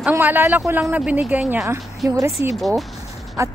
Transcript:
Ang maalala ko lang na binigay niya, yung resibo at